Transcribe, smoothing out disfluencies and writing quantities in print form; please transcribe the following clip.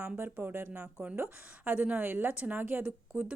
ಸಾಂಬಾರು ಪೌಡರ್ನ ಹಾಕ್ಕೊಂಡು ಅದನ್ನು ಎಲ್ಲ ಚೆನ್ನಾಗಿ ಅದು ಕುದ್ದು.